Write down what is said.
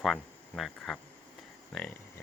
ควันนะครับ นี่